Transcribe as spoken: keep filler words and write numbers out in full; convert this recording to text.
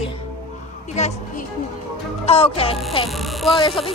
You guys, you, oh, okay, okay. Well, there's something.